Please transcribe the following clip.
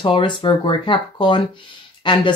Taurus, Virgo, or Capricorn. And the